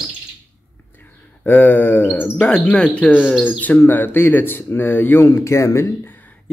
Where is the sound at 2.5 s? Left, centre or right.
Centre.